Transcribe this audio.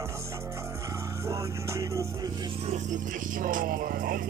Burn you niggas with this pistol discharge. I'm